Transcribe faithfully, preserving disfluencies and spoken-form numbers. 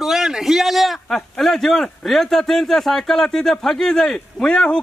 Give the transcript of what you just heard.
ડોળા નહીં આલ્યા. એટલે જીવન રેત હતી ને તે સાયકલ હતી તે ફગી જઈ. હું હું.